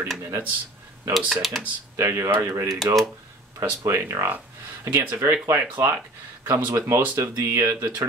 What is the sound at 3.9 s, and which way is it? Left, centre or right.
Speech, right.